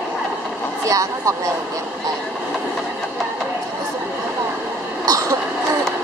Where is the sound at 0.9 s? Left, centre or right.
Right.